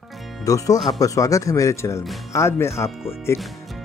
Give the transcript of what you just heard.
दोस्तों, आपका स्वागत है मेरे चैनल में। आज मैं आपको एक